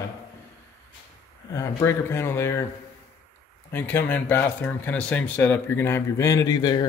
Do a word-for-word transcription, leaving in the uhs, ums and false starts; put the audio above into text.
Uh, breaker panel there, and come in bathroom, kind of same setup. You're gonna have your vanity there.